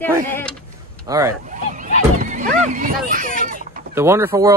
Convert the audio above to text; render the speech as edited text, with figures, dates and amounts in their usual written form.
Down, Ed. All right. Ah, that was scary. The wonderful world.